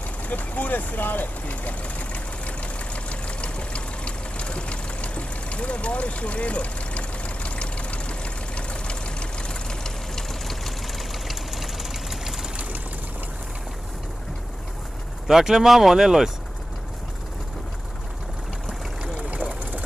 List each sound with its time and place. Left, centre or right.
0.3 s vehicle: left; by 10.2 s centre
10.4 s vehicle: centre
15.2 s speech: centre